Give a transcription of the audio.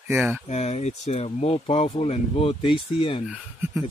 Yeah. It's more powerful and more tasty, and